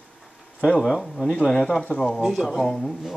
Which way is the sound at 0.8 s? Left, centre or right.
Centre.